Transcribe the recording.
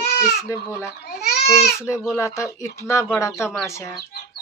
इसने बोला तो उसने बोला, तो इतना बड़ा तमाशा।